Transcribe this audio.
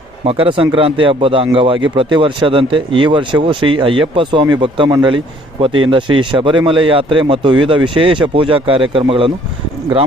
ಮಕರ ಸಂಕ್ರಾಂತಿ ಹಬ್ಬದ ಅಂಗವಾಗಿ ಪ್ರತಿ ವರ್ಷದಂತೆ ಈ ವರ್ಷವೂ ಶ್ರೀ ಅಯ್ಯಪ್ಪ ಸ್ವಾಮಿ ಭಕ್ತ ಮಂಡಳಿ ವತಿಯಿಂದ ಶ್ರೀ ಶಬರಿಮಲೆ ಯಾತ್ರೆ ಮತ್ತು ವಿವಿಧ ವಿಶೇಷ ಪೂಜಾ ಕಾರ್ಯಕ್ರಮಗಳನ್ನು ಗ್ರಾಮ.